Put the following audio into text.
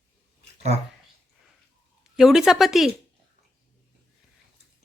हा. एवढी चपाती.